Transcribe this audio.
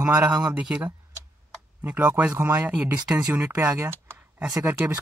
घुमा रहा हूँ, आप देखिएगा मैंने क्लॉकवाइज घुमाया, ये डिस्टेंस यूनिट पे आ गया। ऐसे करके अब।